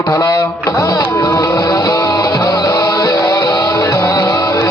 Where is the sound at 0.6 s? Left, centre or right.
Left.